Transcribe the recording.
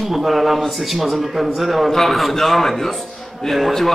Bunlara rağmen seçim hazırlıklarınıza devam ediyorsunuz. Tabii devam ediyoruz.